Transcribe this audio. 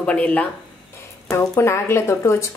பண்ணிடலாம். உப்பு நாக்கில் தொட்டு வச்சு.